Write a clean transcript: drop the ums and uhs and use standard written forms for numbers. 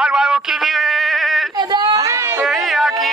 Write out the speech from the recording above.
Lwa yo ki vire. Peyi a ki.